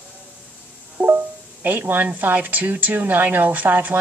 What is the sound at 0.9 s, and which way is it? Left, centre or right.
A woman's voice, right.